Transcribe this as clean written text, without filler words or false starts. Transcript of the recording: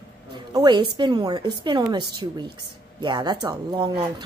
Oh wait, it's been more. It's been almost 2 weeks. Yeah, that's a long, long time.